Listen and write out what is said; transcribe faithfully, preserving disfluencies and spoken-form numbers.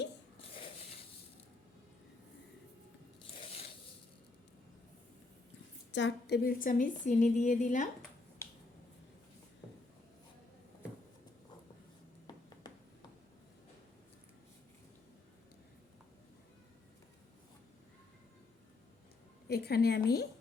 চার টেবিল চামচ চিনি দিয়ে দিলাম। এখানে আমি।